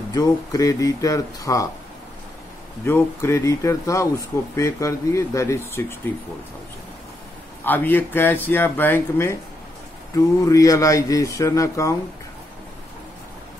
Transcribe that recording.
जो क्रेडिटर था उसको पे कर दिए, that is 64,000। अब ये कैश या बैंक में, to realisation account.